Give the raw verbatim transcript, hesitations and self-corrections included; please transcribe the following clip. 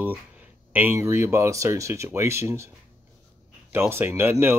Angry about certain situations. Don't say nothing else.